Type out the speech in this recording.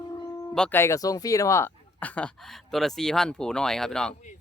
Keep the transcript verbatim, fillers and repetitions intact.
บ่ไกลกับส่งฟรีนะพ่อ ตัวละสี่พันผู้น้อยครับพี่น้อง